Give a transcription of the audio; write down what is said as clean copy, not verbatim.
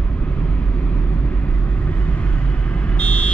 (no speech)